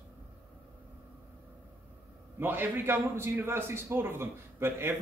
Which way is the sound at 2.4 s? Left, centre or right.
Right.